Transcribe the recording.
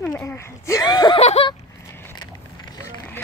Airheads.